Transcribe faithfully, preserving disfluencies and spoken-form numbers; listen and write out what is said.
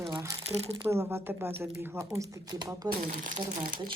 Прикупила в А Т Б, забігла ось такі паперові серветочки.